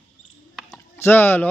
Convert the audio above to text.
ચાલો.